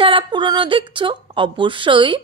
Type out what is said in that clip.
যারা পুরনো দেখছো অবশ্যই।